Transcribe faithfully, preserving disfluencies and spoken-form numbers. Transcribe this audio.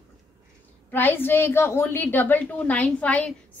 Price रहेगा only double two nine five.